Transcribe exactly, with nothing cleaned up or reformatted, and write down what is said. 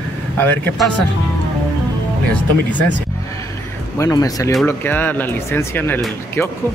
A ver qué pasa. Necesito mi licencia. Bueno, me salió bloqueada la licencia en el kiosco.